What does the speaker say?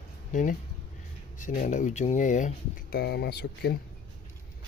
Ini sini ada ujungnya ya, kita masukin.